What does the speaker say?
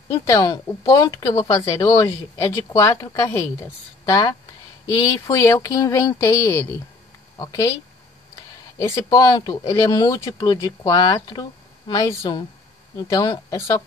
Então, o ponto que eu vou fazer hoje é de 4 carreiras, tá? E fui eu que inventei ele, ok? Esse ponto, ele é múltiplo de 4 mais 1. Então, é só